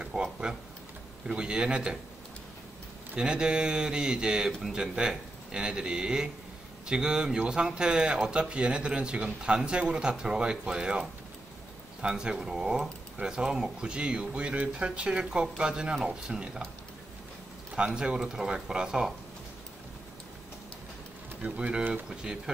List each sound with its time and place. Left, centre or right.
0.0 s a sound: centre
1.2 s speech: centre
3.2 s speech: centre
4.5 s speech: centre
4.7 s speech: centre
17.7 s speech: centre
21.4 s speech: centre